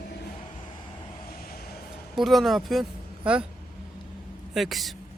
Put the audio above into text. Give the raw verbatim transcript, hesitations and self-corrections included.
Burada ne yapıyorsun? Ha? X.